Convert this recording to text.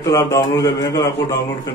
आप डाउनलोड कर लें। अगर आपको डाउनलोड करना।